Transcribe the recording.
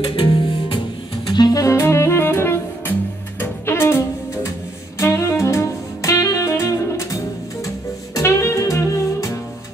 (no speech)